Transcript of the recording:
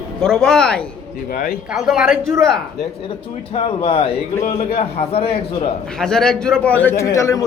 বড় ভাই। জি ভাই। কাল তো আরেক জোড়া। দেখ, এটা চুইঠাল ভাই, এগুলো হলো গিয়ে হাজারে এক জোড়া। হাজারে এক জোড়া পাওয়া যায় চুইঠালের।